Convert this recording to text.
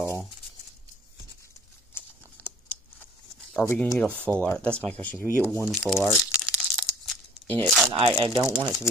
Are we going to get a full art? That's my question. Can we get one full art? And I don't want it to be